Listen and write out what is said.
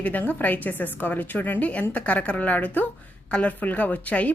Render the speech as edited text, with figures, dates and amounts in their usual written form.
ఈ విధంగా ఫ్రై చేసేసుకోవాలి. చూడండి ఎంత కరకరలాడుతూ కలర్ఫుల్గా వచ్చాయి.